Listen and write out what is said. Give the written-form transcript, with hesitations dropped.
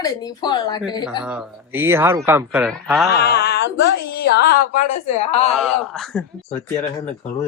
પડે ને ઈ ફળ લાગે. હા, એ સારું કામ કરે. હા. હા, તો ઈ હા પાડે છે, હા એમ. અત્યારે છે ને ઘણું.